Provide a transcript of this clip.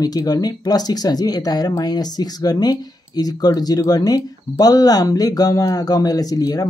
के गर्ने, +6 छ भने चाहिँ यता आएर -6 गर्ने, is equal to 0 गर्ने। बल्ल हामीले गमा गमालाई चाहिँ लिएर।